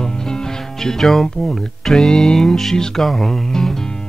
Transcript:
She jump on a train, she's gone.